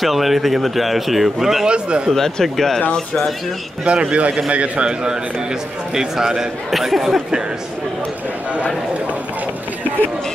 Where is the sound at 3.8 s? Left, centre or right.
Right.